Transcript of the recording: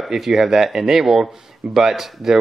If you have that enabled, but the